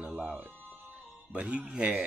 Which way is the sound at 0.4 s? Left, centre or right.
Right.